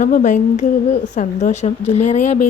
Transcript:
കാണുമ്പോൾ ഭയങ്കര ഒരു സന്തോഷം. ജുമേറ.